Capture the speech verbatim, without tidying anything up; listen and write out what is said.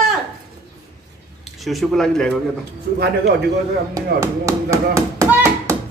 सिउसिउको लागि ल्याएको क्या त। सुप खाने हो हड्डीको।